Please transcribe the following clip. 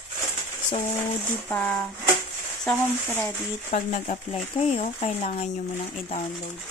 So, di ba, sa Home Credit, pag nag-apply kayo, kailangan nyo munang i-download.